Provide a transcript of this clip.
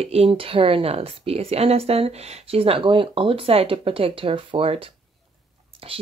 Internal space. You understand? She's not going outside to protect her fort.